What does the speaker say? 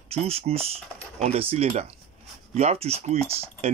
Two screws on the cylinder. You have to screw it and